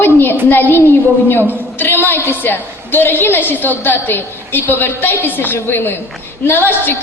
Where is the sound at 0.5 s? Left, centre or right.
Left.